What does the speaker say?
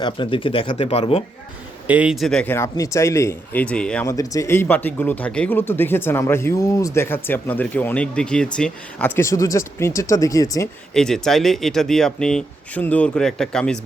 আপনাদেরকে দেখাতে পারবো। এই যে দেখেন, আপনি চাইলে এই যে আমাদের যে এই বাটিকগুলো থাকে, এগুলো তো দেখেছেন, আমরা হিউজ দেখাচ্ছি আপনাদেরকে, অনেক দেখিয়েছি। আজকে শুধু জাস্ট প্রিন্টেডটা দেখিয়েছি। এই যে চাইলে এটা দিয়ে আপনি সুন্দর করে একটা কামিজ।